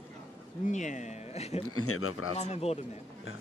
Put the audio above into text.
Nie. Nie do pracy. Mamy wolne.